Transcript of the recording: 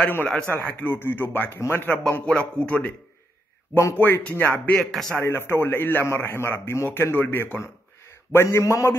Baadiŋolu, ali si ali hakkiloo tu i to baake. I maŋ tara bankoo la kuu to de. Bankoo ye tiɲaa, a bee kasaara, i lafita wo le la, illa man rahima rabbi, moo kendoolu be i kono. Bari ɲiŋ Mamadu.